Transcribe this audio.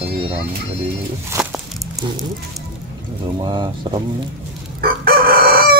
Lagi rame tadi ini. Rumah serem nih.